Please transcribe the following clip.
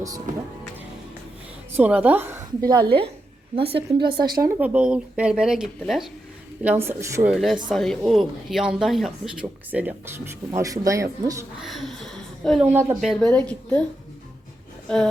Sonra da Bilal'le nasıl yaptım biraz saçlarını, baba oğul berbere gittiler. Bilal şöyle o yandan yapmış, çok güzel yakışmış. Bunlar şuradan yapmış. Öyle onlar da berbere gitti.